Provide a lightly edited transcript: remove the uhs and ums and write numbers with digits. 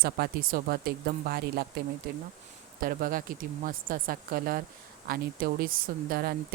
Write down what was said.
चपातीसोबत एकदम भारी लागते मैत्रिणींनो. तर बघा किती मस्त असा कलर आणि तेवढीच सुंदर आणि.